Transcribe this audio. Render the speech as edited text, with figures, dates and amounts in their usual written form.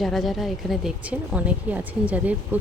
যারা যারা এখানে দেখছেন, অনেকেই আছেন যাদের